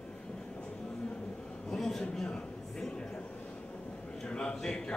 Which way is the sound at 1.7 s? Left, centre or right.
Centre.